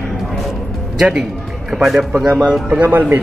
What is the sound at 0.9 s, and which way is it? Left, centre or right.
A man's voice, centre.